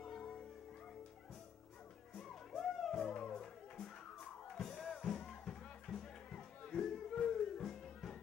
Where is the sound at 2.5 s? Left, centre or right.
Centre.